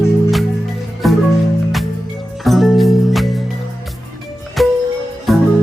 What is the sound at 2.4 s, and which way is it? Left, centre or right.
Music, centre.